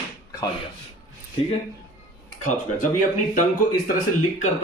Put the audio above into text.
खा गया, ठीक है, खा चुका है। जब ये अपनी टंग को इस तरह से लिक करता